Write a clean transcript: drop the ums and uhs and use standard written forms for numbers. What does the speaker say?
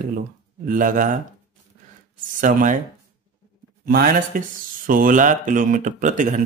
लो, लगा समय माइनस के 16 किलोमीटर प्रति घंटा।